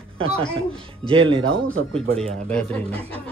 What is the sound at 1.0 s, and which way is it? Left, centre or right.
Speech, centre.